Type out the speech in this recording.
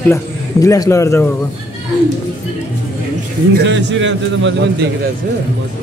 ल गिलास लगाएर जाऊ अब। श्रीराम चाहिँ त मैले पनि देखिरहेको छु।